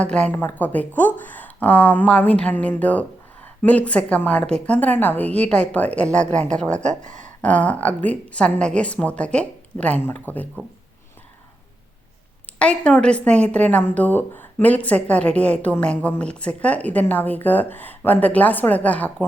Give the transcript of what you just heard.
Grind ಮಾಡ್ಕೋಬೇಕು. ಮಾವಿನ ಹಣ್ಣಿಂದು milk ಶೇಕ ಮಾಡ್ಬೇಕಂದ್ರೆ ನಾವು ಈ ಟೈಪ್ ಎಲ್ಲ ಗ್ರೈಂಡರ್ ಒಳಗೆ ಅಗದಿ ಸಣ್ಣಗೆ ಸ್ಮೂತಾಗೆ ಗ್ರೈಂಡ್ ಮಾಡ್ಕೋಬೇಕು. ಆಯ್ತು ನೋಡಿರಿ ಸ್ನೇಹಿತರೆ, ನಮ್ಮದು ಮಿಲ್ಕ್ ಶೇಕ ರೆಡಿ ಆಯಿತು, ಮ್ಯಾಂಗೋ ಮಿಲ್ಕ್ ಶೇಕ. ಇದನ್ನು ನಾವೀಗ ಒಂದು ಗ್ಲಾಸ್ ಒಳಗೆ ಹಾಕ್ಕೊಂಡು.